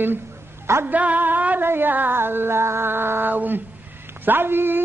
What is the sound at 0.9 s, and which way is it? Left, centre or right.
Music, right.